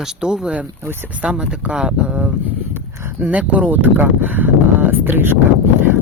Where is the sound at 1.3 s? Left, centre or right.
Right.